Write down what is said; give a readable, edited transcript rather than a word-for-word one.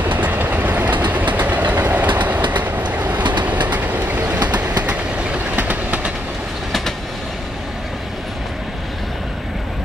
(no speech)